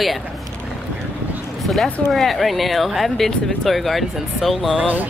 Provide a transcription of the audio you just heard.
Yeah. So that's where we're at right now. I haven't been to Victoria Gardens in so long.